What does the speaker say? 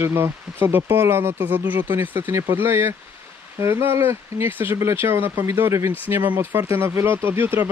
No, co do pola, no to za dużo to niestety nie podleję. No ale nie chcę, żeby leciało na pomidory, więc nie mam otwarte na wylot. Od jutra.